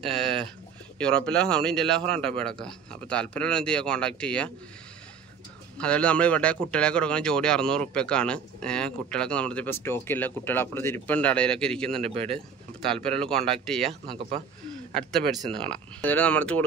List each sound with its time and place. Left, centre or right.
0.0 s speech: centre
5.8 s speech: centre
12.0 s speech: right
12.8 s speech: centre